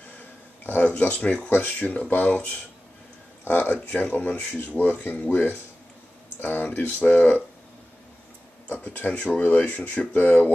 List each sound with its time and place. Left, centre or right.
0.8 s speech: left
3.4 s speech: left
6.4 s speech: left
8.7 s speech: left